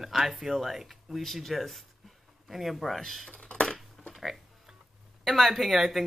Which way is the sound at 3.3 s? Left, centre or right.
Left.